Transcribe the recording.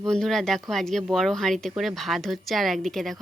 বন্ধুরা দেখো আজকে বড় হাঁড়িতে করে ভাত হচ্ছে, আর একদিকে দেখো।